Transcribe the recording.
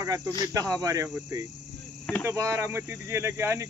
बघा तुम्ही 10 बाऱ्या होते तिथं बारामतीत गेलं की आणि.